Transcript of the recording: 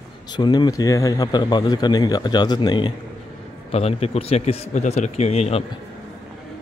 सुनने में तो यह है यहाँ पर इबादत करने की इजाज़त नहीं है, पता नहीं फिर कुर्सियाँ किस वजह से रखी हुई हैं यहाँ पर।